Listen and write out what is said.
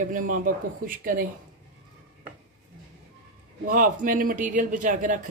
अपने माँ बाप को खुश करें। वो हाफ मैंने मटेरियल बचा के रख।